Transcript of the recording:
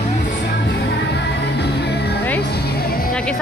¿Veis? Y aquí está.